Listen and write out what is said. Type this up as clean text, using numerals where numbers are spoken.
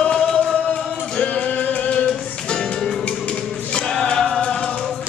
Shall.